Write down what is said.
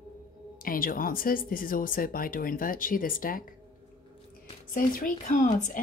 Angel Answers. This is also by Doreen Virtue, this deck. So three cards,